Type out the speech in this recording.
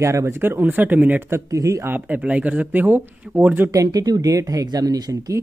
11:59 तक ही आप अप्लाई कर सकते हो। और जो टेंटेटिव डेट है एग्जामिनेशन की।